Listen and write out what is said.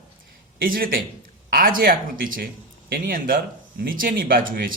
એ જ રીતે આ જે આકૃતિ છે એની અંદર નીચેની બાજુએ.